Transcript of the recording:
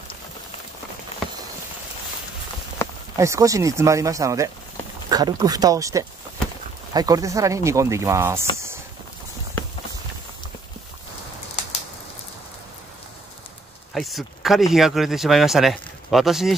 はい、少し煮詰まりましたので、軽く蓋をして、はい、これでさらに煮込んでいきます。はい、すっかり日が暮れてしまいましたね。私に